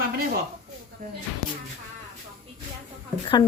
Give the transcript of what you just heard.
ไม่ได้บอก ข